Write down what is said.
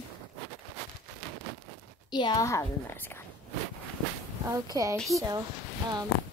Yeah, I'll have the mascot. Okay, so.